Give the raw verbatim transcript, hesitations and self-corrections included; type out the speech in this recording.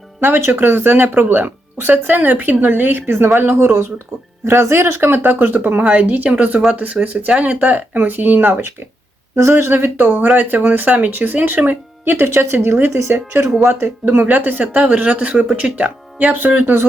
навичок розв'язання проблем. Усе це необхідно для їх пізнавального розвитку. Гра з іграшками також допомагає дітям розвивати свої соціальні та емоційні навички. Незалежно від того, граються вони самі чи з іншими, діти вчаться ділитися, чергувати, домовлятися та виражати свої почуття. Я абсолютно згодна.